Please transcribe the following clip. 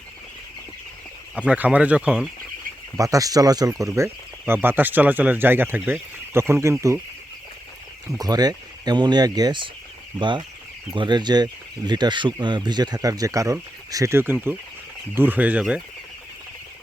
আপনার খামারে যখন বাতাস চলাচল করবে বা বাতাস চলাচলের জায়গা থাকবে, তখন কিন্তু ঘরে অ্যামোনিয়া গ্যাস বা ঘরের যে লিটার ভিজে থাকার যে কারণ, সেটিও কিন্তু দূর হয়ে যাবে।